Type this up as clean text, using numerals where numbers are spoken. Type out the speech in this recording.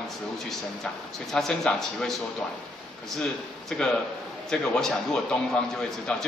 植物去生长，所以它生长期会缩短。可是这个，我想如果东方就会知道，就。